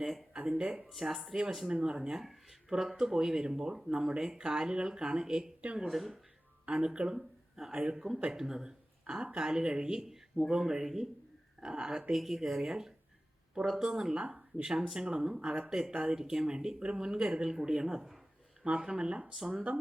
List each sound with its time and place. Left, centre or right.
0.0 s a sound: centre
0.9 s speech: centre
5.9 s speech: centre
6.7 s speech: centre
7.2 s speech: centre
12.1 s speech: centre
13.5 s speech: centre
18.6 s speech: right